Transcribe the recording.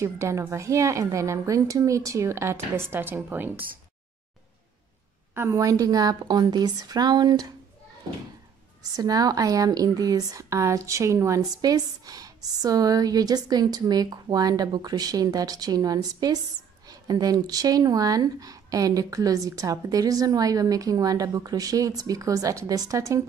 You've done over here, and then I'm going to meet you at the starting point. I'm winding up on this round. So now I am in this chain one space. So you're just going to make one double crochet in that chain one space, and then chain one and close it up. The reason why you're making one double crochet, it's because at the starting